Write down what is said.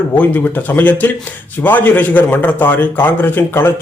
ஓய்ந்துவிட்ட சமயத்தில் சிவாஜி ரசிகர் மன்றத்தாரை காங்கிரசின் கள